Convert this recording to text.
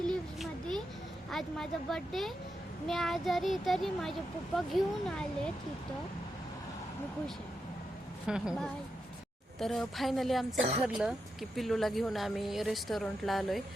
मध्ये आज माझा बर्थडे. मी आजारी तरी माझे पप्पा घेऊन आले तिथं. मी खुश आहे. बाय. तर फायनली आमचं ठरलं की पिल्लूला घेऊन आम्ही रेस्टॉरंटला आलोय.